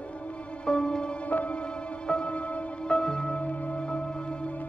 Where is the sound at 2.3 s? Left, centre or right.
Left.